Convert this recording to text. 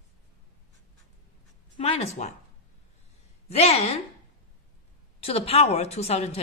Minus 1. Then to the power 2024.